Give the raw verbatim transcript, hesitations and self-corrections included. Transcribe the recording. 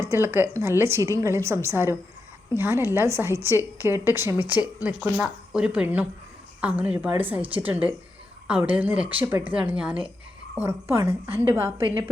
ങ്ങളൊക്കെ നല്ല ചിരിയും കളിയും സംസാരവും. ഞാനെല്ലാം സഹിച്ച് കേട്ട് ക്ഷമിച്ച് നിൽക്കുന്ന ഒരു പെണ്ണും അങ്ങനെ ഒരുപാട് സഹിച്ചിട്ടുണ്ട്. അവിടെ നിന്ന് രക്ഷപ്പെട്ടതാണ് ഞാൻ. ഉറപ്പാണ് എന്റെ ബാപ്പ എന്നെ.